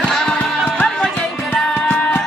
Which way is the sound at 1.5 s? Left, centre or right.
Centre.